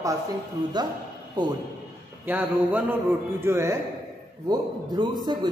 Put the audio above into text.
Passing through the pole. यहाँ रो 1 और रो 2 जो है वो ध्रुव से।